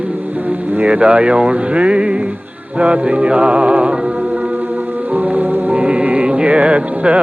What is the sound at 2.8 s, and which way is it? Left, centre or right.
Music, right.